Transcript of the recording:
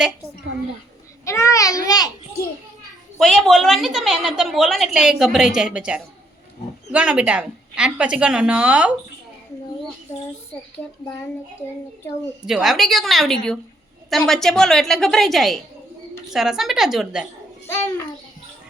કોઈએ બોલવાનું નહીં. તમે એને તમે બોલો ને એટલે એ ગભરાઈ જાય બચારો. ગણો બેટા, આવે 8 પછી ગણો 9. 9, 10, 11, 12, 13, 14. જો, આવડી ગયું કે ના આવડી ગયું? તમે વચ્ચે બોલો એટલે ગભરાઈ જાય. સરસ હા બેટા, જોરદાર.